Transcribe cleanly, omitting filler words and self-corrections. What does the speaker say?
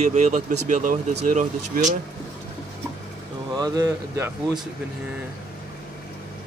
بيضت بس بيضة واحدة صغيرة واحدة كبيرة. وهذا الدعفوس ابنها.